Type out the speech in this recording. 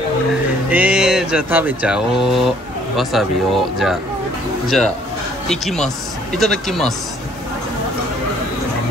じゃあ食べちゃおう。わさびを。じゃあ、いきます。いただきます。